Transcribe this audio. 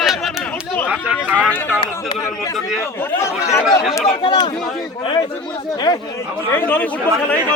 আচ্ছা, টান টান উত্তেজনার মধ্য দিয়ে রশি খেলা শেষ হলো। এই দলে ফুটবল খেলা, এই।